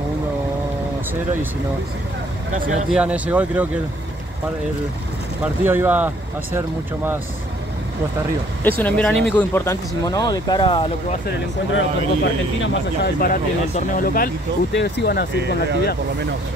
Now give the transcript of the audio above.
1-0 y si no metían ese gol creo que el partido iba a ser mucho más cuesta arriba. Es un envío anímico importantísimo, ¿no? De cara a lo que va a ser el encuentro por Copa Argentina, más allá del parate en el torneo local, ustedes sí van a seguir con la actividad. Por lo menos.